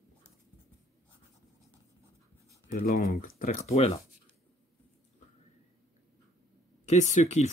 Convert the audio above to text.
Est longue, طريق طويلة. Qu'est-ce qu'il